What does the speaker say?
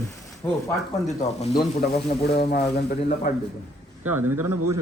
हो, पाट पण देतो आपण. 2 फुटापासून पुढं गणपतीला पाट देतो. काय होतं मित्रांनो, बघू.